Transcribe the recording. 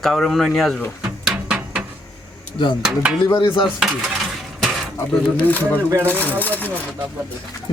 কাউরে মনে হয় নিয়ে আসবো। যান তাহলে, delivery charge free আপনার জন্য এই সেবাটুকু।